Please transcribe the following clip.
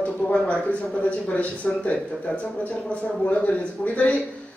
तुकोबा वारकरी संप्रदायाचे बरेचसे संत आहेत, तर त्याचा प्रचार प्रसार होणं गरजेचं. कुणीतरी.